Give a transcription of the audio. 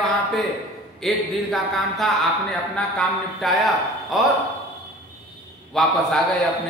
वहां पे, एक दिन का काम था, आपने अपना काम निपटाया और वापस आ गए अपने।